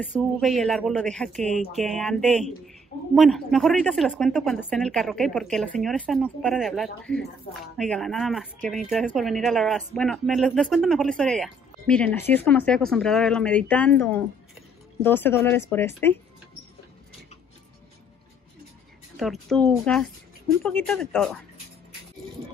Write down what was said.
Sube y el árbol lo deja que ande. Bueno, mejor ahorita se las cuento cuando esté en el carro, ¿ok? Porque la señora esta no para de hablar. Óigala, nada más. Que gracias por venir a la Ross. Bueno, les cuento mejor la historia ya. Miren, así es como estoy acostumbrada a verlo meditando. $12 por este. Tortugas, un poquito de todo.